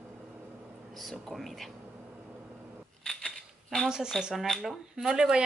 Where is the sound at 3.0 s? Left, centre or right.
Centre.